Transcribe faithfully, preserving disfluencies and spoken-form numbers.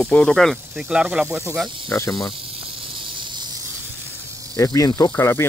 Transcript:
¿Puedo tocarla? Sí, claro que la puedes tocar. Gracias, hermano. Es bien tosca la piel.